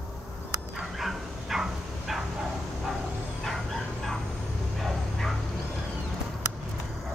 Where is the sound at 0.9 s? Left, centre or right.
Centre.